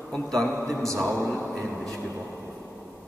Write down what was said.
Und dann dem Saul ähnlich geworden.